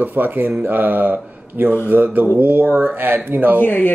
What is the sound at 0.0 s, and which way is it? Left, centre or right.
Speech, right.